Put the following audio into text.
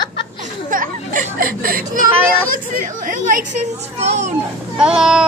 Mommy, it likes his phone. Hello.